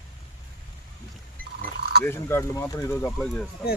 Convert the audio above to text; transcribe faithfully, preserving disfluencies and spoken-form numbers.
Ration కార్డులు మాత్రం ఈరోజు అప్లై చేస్తాం.